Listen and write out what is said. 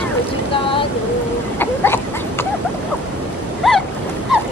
Delikado.